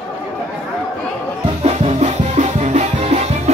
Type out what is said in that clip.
(no speech)